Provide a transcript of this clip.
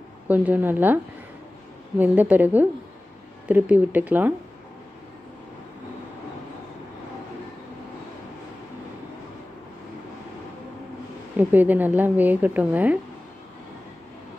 கொஞ்சம் நல்லா வெந்த பிறகு திருப்பி விட்டுக்கலாம். இப்போ இது நல்லா வேகட்டுங்க.